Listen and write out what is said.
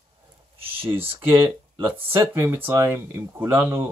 שיזכה לצאת ממצרים עם כולנו.